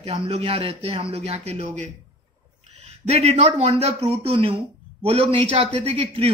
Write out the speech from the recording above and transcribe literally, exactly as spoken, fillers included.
कि हम लोग यहाँ रहते हैं, हम लोग यहाँ के लोग हैं। They did not want the crew to know, वो लोग नहीं चाहते थे कि क्रू।